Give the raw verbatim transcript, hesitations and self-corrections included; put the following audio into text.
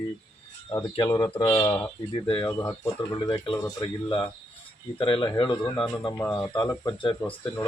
ಅದು ಕೆಲವ್ರ ಹತ್ರ ಇದಿದೆ, ಯಾವುದು ಹಕ್ಕುಪತ್ರಗಳಿದೆ, ಕೆಲವ್ರ ಹತ್ರ ಇಲ್ಲ, ಈ ಥರ ಎಲ್ಲ ಹೇಳಿದ್ರು. ನಾನು ನಮ್ಮ ತಾಲೂಕ್ ಪಂಚಾಯತ್ ವಸತಿ.